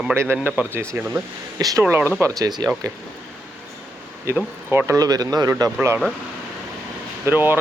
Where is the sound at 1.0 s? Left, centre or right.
Centre.